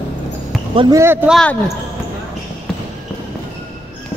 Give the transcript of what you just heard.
1 minute, 1.